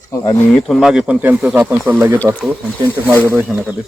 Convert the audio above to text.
आणि इथून मागे पण त्यांचाच आपण सल्ला घेत असतो आणि त्यांच्याच मार्गदर्शनाखाली.